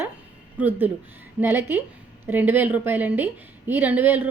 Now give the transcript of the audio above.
వృద్ధులు నెలకి 2000 రూపాయలండి. ఈ 2000.